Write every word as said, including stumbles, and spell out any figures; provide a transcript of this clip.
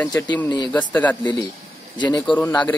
त्यांच्या टीमने गस्त घातलेली, जेणेकरून नागरिक.